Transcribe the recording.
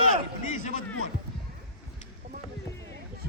Ближе в отбор.